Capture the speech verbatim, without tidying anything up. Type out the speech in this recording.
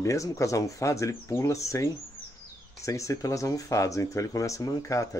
Mesmo com as almofadas, ele pula sem, sem ser pelas almofadas. Então ele começa a mancar, tá?